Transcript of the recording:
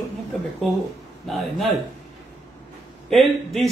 Nunca me cojo nada de nadie. Él dice.